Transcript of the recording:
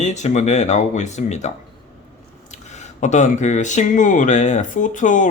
지문에 나오고 있습니다. 어떤 그 식물의 photo